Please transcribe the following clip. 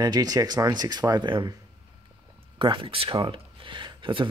And a GTX 965M graphics card. So it's a